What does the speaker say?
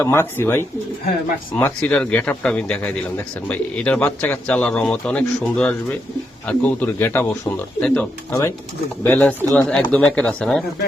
মাক্সি ভাই, হ্যাঁ, মাক্সিটার গেটআপটা আমি দেখাই দিলাম, দেখছেন ভাই, এটার বাচ্চা কাচ্চা আল্লাহর রহমতে অনেক সুন্দর আসবে, আর কবুতরের গেটআপও সুন্দর, তাই তো? হ্যাঁ ভাই, ব্যালেন্স একদম একের আছে না?